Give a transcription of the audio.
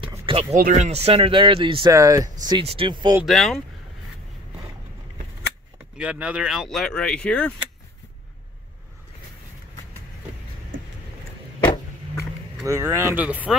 Cup holder in the center there. These seats do fold down. You got another outlet right here. Move around to the front.